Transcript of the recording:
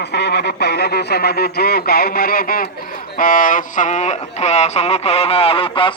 मध्ये पहिल्या दिवसामध्ये जे गाव मर्यादित संघ खेळवण्यात आले त्या.